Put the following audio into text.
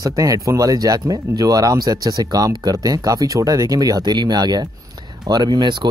सकते हैं हेडफोन वाले जैक में, जो आराम से अच्छे से काम करते हैं। काफ़ी छोटा है, देखिए मेरी हथेली में आ गया है। और अभी मैं इसको